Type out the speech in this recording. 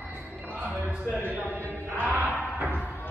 Steady.